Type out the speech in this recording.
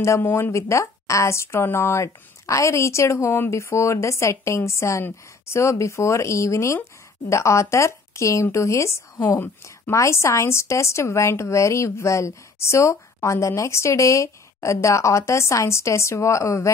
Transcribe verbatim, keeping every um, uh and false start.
The moon with the astronaut. I reached home before the setting sun. So before evening, the author came to his home. My science test went very well. So on the next day, uh, the author science test went.